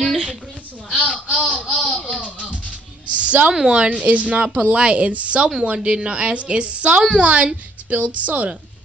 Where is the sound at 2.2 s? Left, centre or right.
Left.